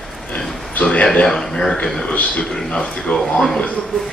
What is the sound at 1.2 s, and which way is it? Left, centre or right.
Speech, centre.